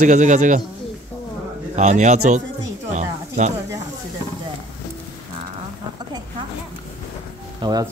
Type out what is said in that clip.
这个，好，你要做自己做的，自己做的最好吃，对不对？好，好，OK，好。那我要。